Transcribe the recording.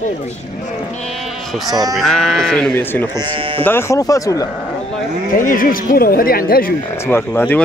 45 2250. عندها غير خروفات ولا؟ كاينين جوج كورة وهذه عندها جوج. تبارك الله. هذه.